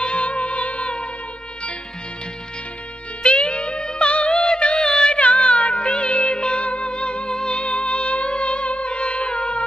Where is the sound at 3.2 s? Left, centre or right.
Left.